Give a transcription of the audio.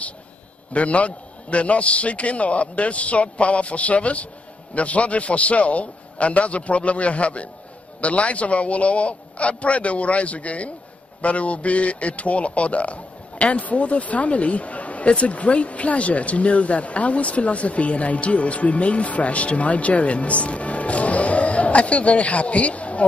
They're not seeking or they sought power for service. They've sought it for self, and that's the problem we are having. The likes of Awolowo, I pray they will rise again, but it will be a tall order. And for the family, it's a great pleasure to know that Awo's philosophy and ideals remain fresh to Nigerians. I feel very happy.